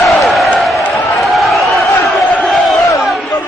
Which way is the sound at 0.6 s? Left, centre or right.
Centre.